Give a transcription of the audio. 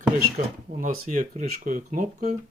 Кришка у нас є кришкою кнопкою.